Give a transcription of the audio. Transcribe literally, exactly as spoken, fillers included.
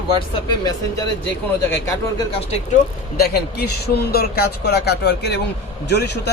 হোয়াটসঅ্যাপে, মেসেঞ্জারে, যে কোনো জায়গায়। কাটওয়ার্কের কাজটা একটু দেখেন, কি সুন্দর কাজ করা কাটওয়ার্কের এবং জরি সুতা।